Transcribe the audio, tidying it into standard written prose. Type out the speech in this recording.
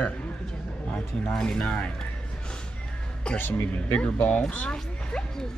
1999. There's some even bigger bulbs.